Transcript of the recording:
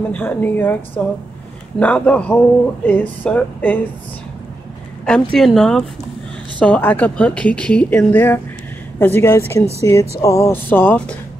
Manhattan, New York. So now the hole is empty enough so I could put Kiki in there. As you guys can see, it's all soft.